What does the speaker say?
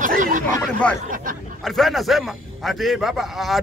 Hii mambo ni mbaya. Ati sasa nasema ati baba.